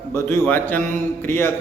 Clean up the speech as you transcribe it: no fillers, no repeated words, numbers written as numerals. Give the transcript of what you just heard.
બધું વાચન ક્રિયા.